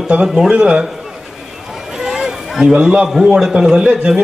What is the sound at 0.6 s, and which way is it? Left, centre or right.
Speech, right.